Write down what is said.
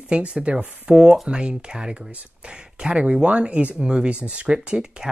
Thinks that there are four main categories. Category one is movies and scripted.